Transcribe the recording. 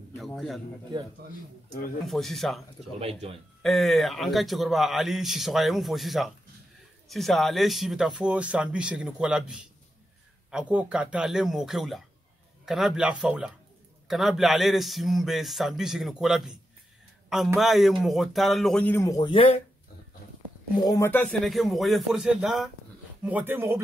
Fɔ sisan. Cɛkɔrɔba ye jɔn ye? An ka cɛkɔrɔba Ali Sisɔkɔ ye mun fɔ sisan? Sisan ale si bɛ taa fo san 80 kɔ la bi. A ko ka taa ale mɔkɛw la, ka n'a bila a faw la, ka n'a bila ale yɛrɛ si min bɛ san 80 kɔ la bi, a m'a ye mɔgɔ taara lɔgɔ ɲini mɔgɔ ye, mɔgɔ ma taa sɛnɛ kɛ mɔgɔ ye forcé la, mɔgɔ tɛ mɔgɔ.